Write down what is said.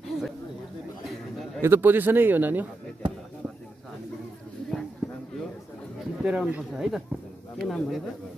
यो त पोजिसनै हो नानी। जितेर आउनुपर्छ है त। के नाम भनेको?